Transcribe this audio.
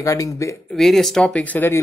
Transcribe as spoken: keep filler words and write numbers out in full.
Regarding various topics so that you.